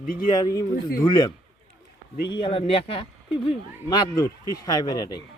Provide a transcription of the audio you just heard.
দিঘি আর ধুলাম, দেখি এলা নেখা মারধর তুই সাহেবের এটাই।